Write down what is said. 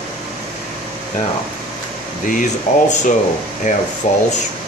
Now, these also have false